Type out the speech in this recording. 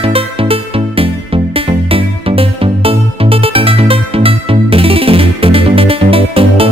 (no speech)